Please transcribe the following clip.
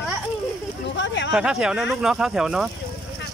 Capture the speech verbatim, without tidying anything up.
หนูเข้าแถว ค่ะเข้าแถวนะลูกเนาะเข้าแถวเนาะ